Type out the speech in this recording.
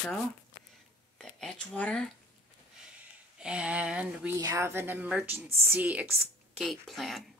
Go. The Edgewater. And we have an emergency escape plan.